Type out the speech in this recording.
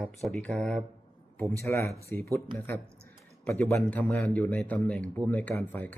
ครับสวัสดีครับ ผมฉลาดศรีพุทธนะครับ ปัจจุบันทำงานอยู่ในตำแหน่งผู้อำนวยการฝ่าย